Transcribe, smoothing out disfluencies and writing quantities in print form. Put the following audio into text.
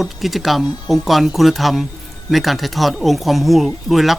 กิจกรรมองค์กรคุณธรรม ในการถ่ายทอดองค์ความรู้ด้วยหลัก